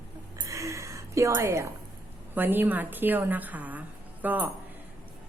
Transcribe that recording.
พี่อ้อยอ่ะ วันนี้มาเที่ยวนะคะ ก็